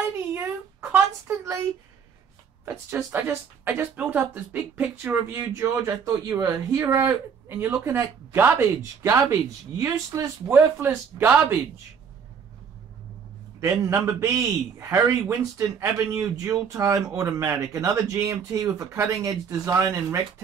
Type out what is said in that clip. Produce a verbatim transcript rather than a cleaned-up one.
To you constantly. That's just, I just, I just built up this big picture of you, George. I thought you were a hero, and you're looking at garbage, garbage, useless, worthless garbage. Then number B, Harry Winston Avenue Dual Time Automatic, another G M T with a cutting-edge design and rectangle.